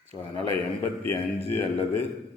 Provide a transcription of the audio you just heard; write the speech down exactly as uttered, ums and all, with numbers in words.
So அதனால் எண்பத்தி அஞ்சு அல்லது.